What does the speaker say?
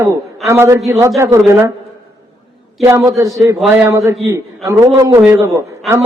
আমাদের কি লজ্জা করবে না? কিয়ামতের সেই ভয়ে আমাদের কি আমরা উলঙ্গ হয়ে যাব।